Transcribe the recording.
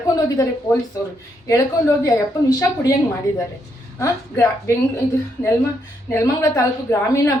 ಎಳ್ಕೊಂಡೋಗಿದ್ದಾರೆ ಪೊಲೀಸವರು. ಎಳ್ಕೊಂಡೋಗಿ ಅಯ್ಯಪ್ಪನ ವಿಷ ಕುಡಿಯಂಗೆ ಮಾಡಿದ್ದಾರೆ. ಇದು ನೆಲಮಂಗಲ ತಾಲೂಕು ಗ್ರಾಮೀಣ.